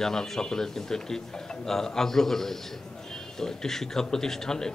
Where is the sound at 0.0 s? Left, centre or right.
Centre.